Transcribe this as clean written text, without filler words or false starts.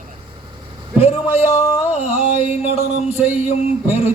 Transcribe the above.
பெருமையாய் நடனம் செய்யும் பெரு.